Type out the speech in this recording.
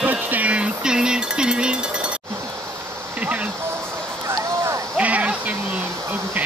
Touchdown. It has some overcast.